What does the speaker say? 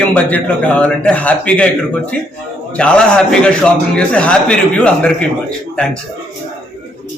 బడ్జెట్లో కావాలంటే హ్యాపీగా ఇక్కడికి వచ్చి చాలా హ్యాపీగా షాపింగ్ చేసి హ్యాపీ రివ్యూ అందరికీ ఇవ్వచ్చు. Thanks.